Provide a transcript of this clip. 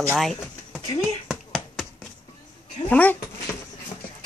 Light. Come here. Come on.